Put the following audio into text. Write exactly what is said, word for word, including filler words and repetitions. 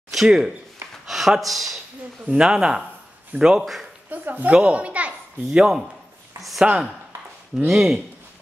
きゅう、はち、なな、ろく、ご、よん、さん、に。